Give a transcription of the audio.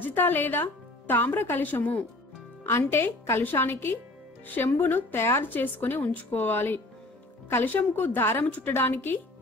రజిత లేదా తామ్ర కలుషము అంటే కలుషానికి శంభును తయారు చేసుకుని ఉంచుకోవాలి. కలుషంకు దారము చుట్టడానికి.